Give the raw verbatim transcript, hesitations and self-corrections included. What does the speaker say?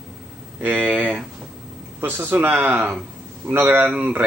Eh, pues es una, una gran